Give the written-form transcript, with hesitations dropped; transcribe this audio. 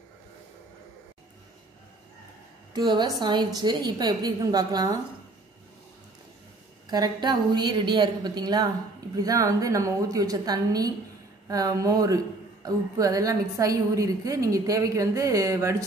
2 hours ஆயிடுச்சு. இப்போ எப்படி இருக்குன்னு பார்க்கலாம். கரெக்டாக ஊறி ரெடியாக இருக்குது பார்த்தீங்களா? இப்படி தான் வந்து நம்ம ஊற்றி வச்ச தண்ணி, மோர், உப்பு அதெல்லாம் மிக்ஸ் ஆகி ஊறி இருக்குது. நீங்கள் தேவைக்கு வந்து வடிச்சு.